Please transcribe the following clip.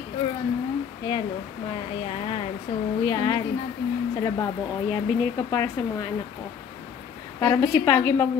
Or ano. Ayan, oh. Ayan. So, yan. Gamitin natin yun. Sa lababo. Oh, yan. Binili ko para sa mga anak ko. Para masipagin mag